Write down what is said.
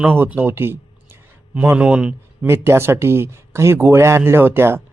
होत नव्हती, म्हणून मी त्यासाठी काही गोळ्या आणल्या होत्या.